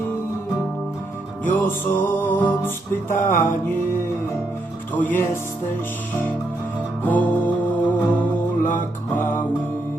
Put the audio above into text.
Niosąc pytanie, kto jesteś, Polak mały.